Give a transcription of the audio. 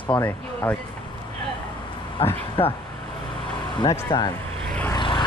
Funny. I like. Next time.